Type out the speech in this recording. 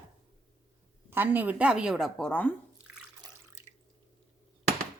தண்ணி விட்டு அவிய விட போகிறோம்.